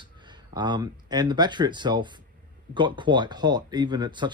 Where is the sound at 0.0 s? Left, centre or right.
Centre.